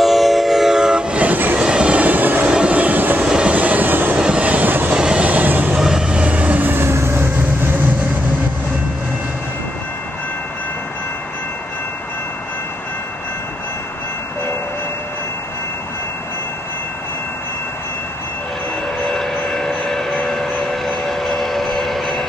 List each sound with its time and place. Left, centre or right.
0.0 s train: centre
1.2 s train: right
1.6 s vehicle: centre; by 2.5 s right
2.5 s train: right
3.3 s vehicle: centre
3.5 s vehicle: right
4.2 s train: right
4.9 s train: centre
5.2 s vehicle: right
5.8 s vehicle: centre
6.2 s vehicle: right
18.9 s train: centre